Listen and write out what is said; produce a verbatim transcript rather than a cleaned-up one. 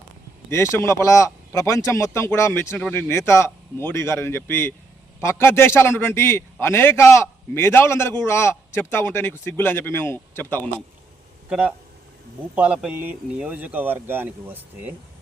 దేశం లోపల ప్రపంచం మొత్తం కూడా మెచ్చినటువంటి నేత మోడీ గారు అని చెప్పి పక్క దేశాలు ఉన్నటువంటి అనేక మేధావులందరూ కూడా చెప్తా ఉంటే నీకు సిగ్గులు అని చెప్పి మేము చెప్తా ఉన్నాం. ఇక్కడ భూపాలపల్లి నియోజకవర్గానికి వస్తే.